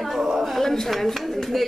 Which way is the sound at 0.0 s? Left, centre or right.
Centre.